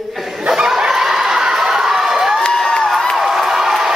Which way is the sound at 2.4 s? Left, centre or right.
Left.